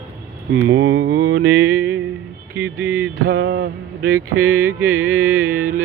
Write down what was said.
মনে কি দ্বিধা রেখে গেলে।